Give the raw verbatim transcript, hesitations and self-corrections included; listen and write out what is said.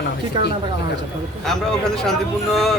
কি কারণে আনা হয়েছে আপনাদেরকে? আমরা ওখানে শান্তিপূর্ণ।